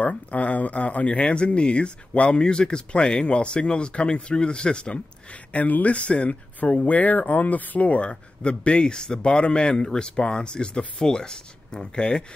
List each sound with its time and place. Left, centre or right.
0.0 s speech: left
6.9 s speech: left